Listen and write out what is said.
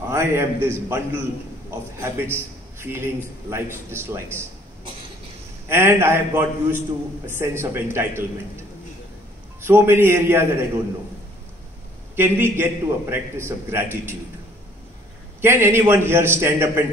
I am this bundle of habits, feelings, likes, dislikes. And I have got used to a sense of entitlement. So many areas that I don't know. Can we get to a practice of gratitude? Can anyone here stand up and